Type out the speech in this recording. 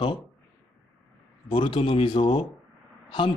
とボルトの溝を半